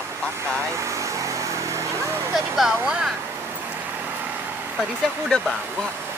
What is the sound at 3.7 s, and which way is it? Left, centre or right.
Vehicle, centre.